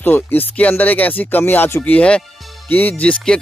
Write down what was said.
तो इसके अंदर एक ऐसी कमी आ चुकी है कि जिसके